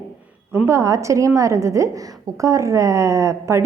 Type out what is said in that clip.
ரொம்ப ஆச்சரியமாக இருந்தது. உட்கார்ற படி.